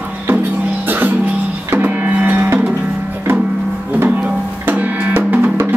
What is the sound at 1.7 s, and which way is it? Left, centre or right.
Music, right.